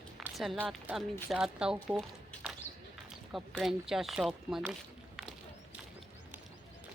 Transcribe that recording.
चला, आता मी जात आहो कपड्यांच्या शॉपमध्ये.